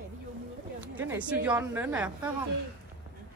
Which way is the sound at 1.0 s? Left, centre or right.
Centre.